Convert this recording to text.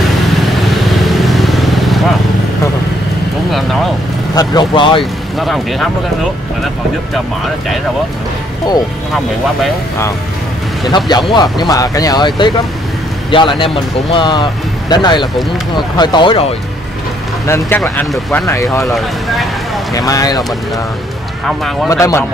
Wow. Đúng là nói không? Thịt rụt rồi. Nó không chỉ thấm cái nước mà nó còn giúp cho mỡ nó chảy ra bớt nữa. Ồ. Nó không bị quá béo. À. Nhìn hấp dẫn quá. Nhưng mà cả nhà ơi, tiếc lắm. Do là anh em mình cũng đến đây là cũng hơi tối rồi, nên chắc là ăn được quán này thôi, là ngày mai là mình không ăn quán mới tới mình.